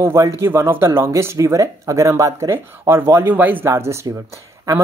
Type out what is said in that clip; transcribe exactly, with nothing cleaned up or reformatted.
वो वर्ल्ड की one of the longest river है अगर हम बात करें, और volume wise largest river.